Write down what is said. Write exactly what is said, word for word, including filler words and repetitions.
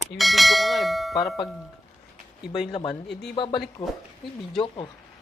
Ibibideo ko nga eh, para pag iba yung laman, edi babalik ko. I-video ko.